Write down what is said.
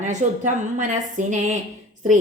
ശുദ്ധം മനസ്സിനെ.